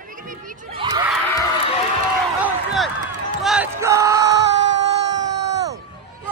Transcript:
Let's go!